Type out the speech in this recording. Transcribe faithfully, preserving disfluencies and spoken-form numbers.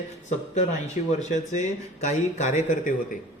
सत्तर ऐंशी वर्षाचे काही कार्यकर्ते होते.